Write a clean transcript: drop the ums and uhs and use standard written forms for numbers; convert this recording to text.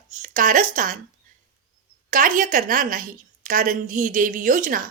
कारस्थान कार्य करणार नाही, कारण ही देवी योजना.